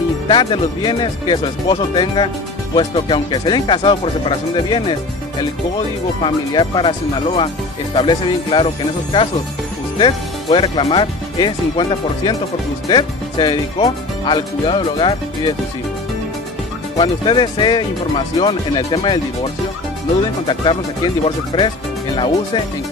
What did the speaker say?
Mitad de los bienes que su esposo tenga, puesto que aunque se hayan casado por separación de bienes, el Código Familiar para Sinaloa establece bien claro que en esos casos usted puede reclamar ese 50% porque usted se dedicó al cuidado del hogar y de sus hijos. Cuando usted desee información en el tema del divorcio, no duden en contactarnos aquí en Divorcio Express, en la UCE, en